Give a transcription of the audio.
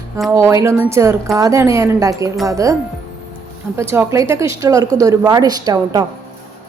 ഓയിലൊന്നും ചേർക്കാതെയാണ് ഞാൻ ഉണ്ടാക്കിയിട്ടുള്ളത്. അപ്പോൾ ചോക്ലേറ്റൊക്കെ ഇഷ്ടമുള്ളവർക്ക് ഇത് ഒരുപാട് ഇഷ്ടമാവും കേട്ടോ.